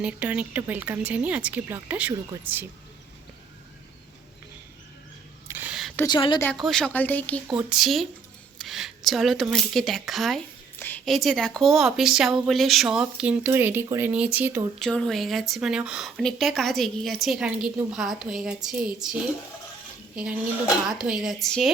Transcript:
অনেকটা অনেকটা welcome জানিয়ে আজকে ব্লগটা শুরু করছি। তো চলো দেখো সকাল থেকে কি করছি, চলো তোমাদেরকে দেখায়। এই যে দেখো অফিস যাবো বলে সব কিন্তু রেডি করে নিয়েছি, তোড়জোড় হয়ে গেছে, মানে অনেকটা কাজ এগিয়ে গেছে। এখানে কিন্তু ভাত হয়ে গেছে, এই যে এখানে কিন্তু ভাত হয়ে গেছে।